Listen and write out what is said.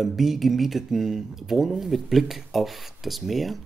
gemieteten Wohnung mit Blick auf das Meer.